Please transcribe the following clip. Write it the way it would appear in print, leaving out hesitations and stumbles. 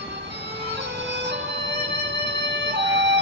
(no speech)